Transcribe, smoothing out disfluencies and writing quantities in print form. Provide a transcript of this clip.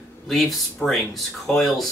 Leaf springs, coil